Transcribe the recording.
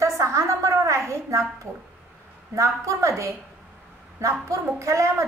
तर 6 नंबरवर आहे नागपूर. नागपूरमध्ये नागपूर मुख्यालयामध्ये.